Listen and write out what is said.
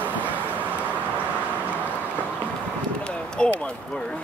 Hello. Oh my word.